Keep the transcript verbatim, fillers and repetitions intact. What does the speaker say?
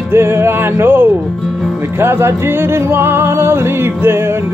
There, I know, because I didn't wanna leave there.